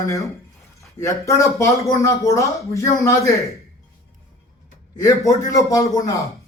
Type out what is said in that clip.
నేను ఎక్కడ పాల్గొన్నా కూడా విజయం నాదే. ఏ పోటీలో పాల్గొన్నా.